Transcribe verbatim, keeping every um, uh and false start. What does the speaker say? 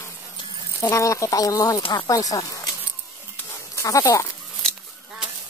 Hindi namin nakita yung muhon kahapon, so asa tayo?